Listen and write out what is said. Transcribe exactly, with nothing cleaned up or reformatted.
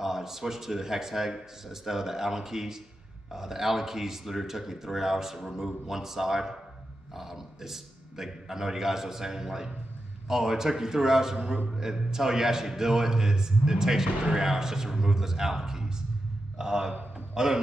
Uh, switched to the hex heads instead of the Allen keys. Uh, the Allen keys literally took me three hours to remove one side. Um, it's like, I know you guys were saying like, oh, it took you three hours to remove it. Until you actually do it, it's, it takes you three hours just to remove those Allen keys. Uh, other than